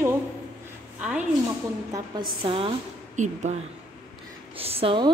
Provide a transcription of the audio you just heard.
Ay mapunta pa sa iba. So,